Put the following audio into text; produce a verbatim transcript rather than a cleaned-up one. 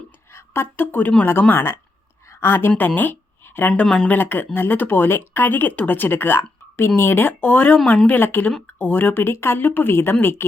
പത്ത് കുരുമുളകുമാണ്. ആദ്യം തന്നെ രണ്ട് മൺവിളക്ക് നല്ലതുപോലെ കഴുകി തുടച്ചെടുക്കുക. പിന്നീട് ഓരോ മൺവിളക്കിലും ഓരോ പിടി കല്ലുപ്പ് വീതം വെക്കുക.